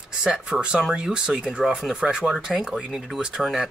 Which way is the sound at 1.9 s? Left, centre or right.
Centre.